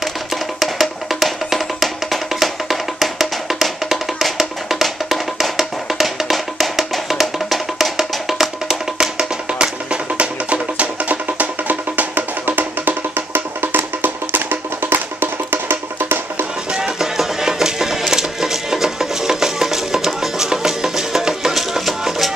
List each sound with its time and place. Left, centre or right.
0.6 s music: centre
9.5 s music: centre; by 16.4 s right
16.7 s music: centre